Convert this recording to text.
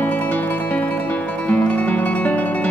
(no speech)